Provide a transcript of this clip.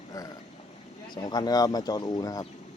สองคันก็มาจอดอูนะครับ